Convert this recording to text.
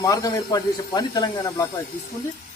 మార్గం ఏర్పాటు చేసే పని తెలంగాణ బ్లాక్ వాయిస్ తీసుకుంది.